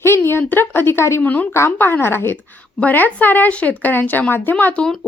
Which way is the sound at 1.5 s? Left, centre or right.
Left.